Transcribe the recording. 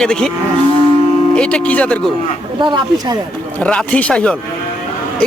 দেখি, এটা কি জাতের গরু? এটা রাফি সাহেব। রাথি শাহিওয়াল। এই।